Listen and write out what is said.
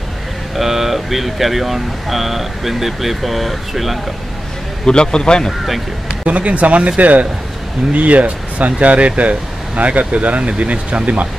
Will carry on when they play for Sri Lanka. Good luck for the final. Thank you. තුනකින් සමන්විත ඉන්දීය සංචාරයට නායකත්වය දරන්නේ දිනේෂ් චන්දිමාල්.